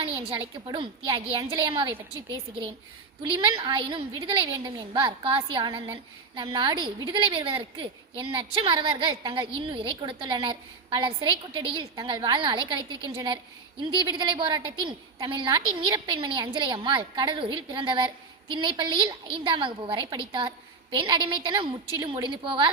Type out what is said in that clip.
என்று அழைக்கப்படும் தியாகி அஞ்சலையம்மாவை பற்றி பேசுகிறேன். துளிமண் ஆயினும் விடுதலை வேண்டும் என்பார் காசி ஆனந்தன். நம் நாடு விடுதலை பெறுவதற்கு எண்ணற்ற மறவர்கள் தங்கள் இன்னுயிரை கொடுத்துள்ளனர். பலர் சிறை கொட்டடியில் தங்கள் வாழ்நாளை கழித்திருக்கின்றனர். இந்திய விடுதலை போராட்டத்தின் தமிழ்நாட்டின் வீரப்பெண்மணி அஞ்சலை அம்மாள் கடலூரில் பிறந்தவர். திண்ணைப்பள்ளியில் 5ஆம் வகுப்பு வரை படித்தார். பெண் அடிமைத்தனம் முற்றிலும் ஒழிந்து போகாத.